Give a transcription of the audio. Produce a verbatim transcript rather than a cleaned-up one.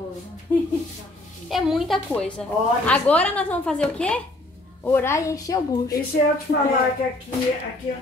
É muita coisa. Olha. Agora nós vamos fazer o quê? Orar e encher o bucho. E se eu te falar que aqui, aqui.